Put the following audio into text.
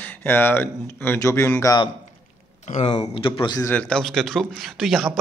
जो भी उनका जो प्रोसीजर रहता है उसके थ्रू। तो यहाँ पर।